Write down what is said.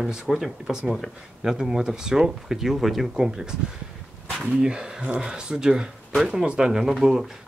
Сходим и посмотрим. Я думаю, это все входило в один комплекс. И судя по этому зданию, оно было